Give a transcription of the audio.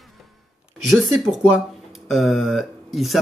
Je sais pourquoi il s'appelle.